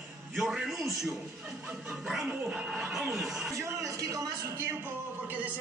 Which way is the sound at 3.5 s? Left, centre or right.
Right.